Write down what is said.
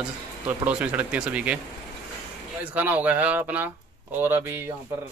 तो पड़ोस में छिड़कते हैं सभी के। गाइस खाना हो गया है अपना, और अभी यहाँ पर।